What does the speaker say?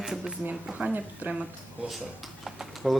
Без змін. Прохання підтримати. Голосуємо.